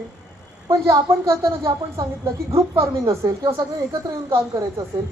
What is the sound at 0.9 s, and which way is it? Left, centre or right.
Speech, right.